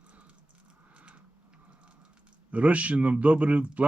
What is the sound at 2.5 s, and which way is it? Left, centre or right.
A man's voice, right.